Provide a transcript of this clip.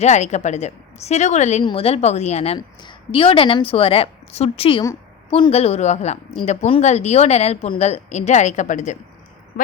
அழைக்கப்படுது. சிறுகுடலின் முதல் பகுதியான டியோடெனம் சுவரை சுற்றியும் புண்கள் உருவாகலாம். இந்த புண்கள் டியோடெனல் புண்கள் என்று அழைக்கப்படுது.